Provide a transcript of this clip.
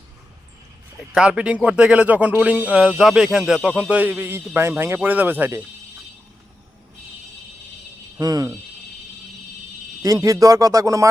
Carpeting করতে গেলে যখন রুলিং যাবে এখান থেকে, তখন তো ইট ভেঙে পড়ে যাবে সাইডে। 3 ফিট দেওয়ার কথা কোনো।